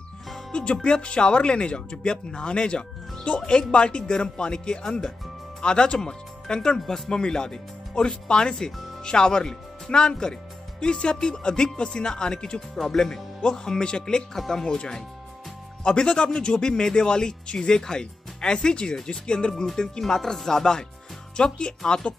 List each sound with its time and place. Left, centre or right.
0.5 s speech: left
12.5 s speech: centre
13.4 s speech: left
14.3 s speech: centre
14.6 s speech: left
21.5 s speech: left